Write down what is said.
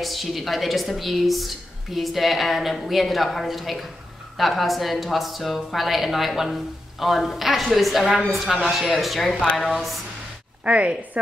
She did, like, they just abused it, and we ended up having to take that person to hospital quite late at night actually it was around this time last year, it was during finals.